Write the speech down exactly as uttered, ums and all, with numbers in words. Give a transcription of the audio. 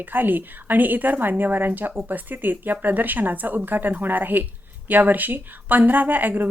खाली आणि इतर मान्यवरांच्या उपस्थितीत या प्रदर्शनाचं उद्घाटन होणार आहे. यावर्षी पंधराव्या ॲग्रो.